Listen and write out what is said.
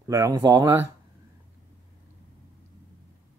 兩房啦。